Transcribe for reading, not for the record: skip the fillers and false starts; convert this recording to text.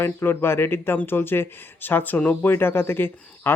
Load বা রেডির দাম চলছে 790 টাকা থেকে।